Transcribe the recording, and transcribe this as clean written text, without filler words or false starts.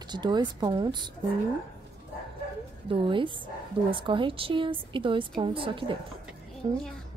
De 2 pontos, 1, 2, duas correntinhas e 2 pontos aqui dentro. 1,